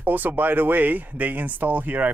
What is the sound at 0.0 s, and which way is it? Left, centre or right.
Speech, right.